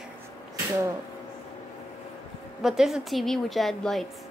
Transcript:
So, but there's a TV which had lights.